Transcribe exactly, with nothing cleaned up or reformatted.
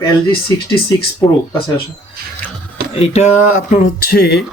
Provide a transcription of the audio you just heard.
LG sixty six pro, কাছে আসো। এটা আপনার হচ্ছে।